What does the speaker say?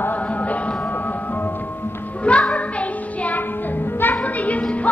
Rubber-faced Jackson. That's what they used to call.